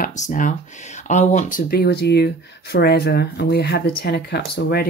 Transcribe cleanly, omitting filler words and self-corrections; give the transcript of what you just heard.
Cups now. I want to be with you forever. And we have the Ten of Cups already.